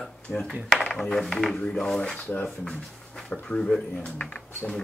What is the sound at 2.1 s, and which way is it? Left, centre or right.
Speech, left.